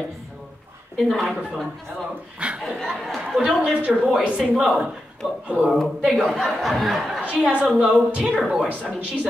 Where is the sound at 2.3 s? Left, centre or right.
Right.